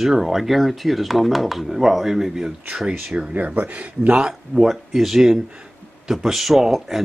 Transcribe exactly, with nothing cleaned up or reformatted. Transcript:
Zero. I guarantee you there's no metals in it. Well, it may be a trace here and there, but not what is in the basalt and